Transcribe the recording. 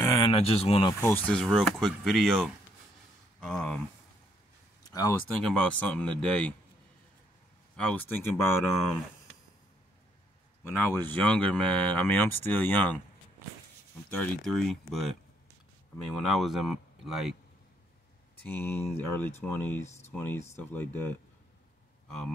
And I just want to post this real quick video. I was thinking about something today. I was thinking about when I was younger, man. I mean, I'm still young. I'm 33, but I mean, when I was in like teens, early 20s, 20s, stuff like that.